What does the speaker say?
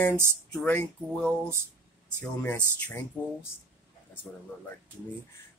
Tranquils. Tillman's Tranquils. That's what it looked like to me.